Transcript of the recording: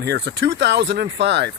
Here. It's a 2005.